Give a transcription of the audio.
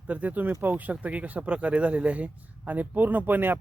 तर ते तुम्ही पाहू शकता की कशा प्रकारे झालेले आहे आणि पूर्णपणे.